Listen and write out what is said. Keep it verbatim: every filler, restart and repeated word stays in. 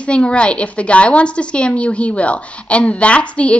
Right. If the guy wants to scam you, he will. And that's the